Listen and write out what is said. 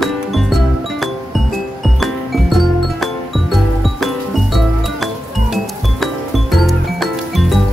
(no speech)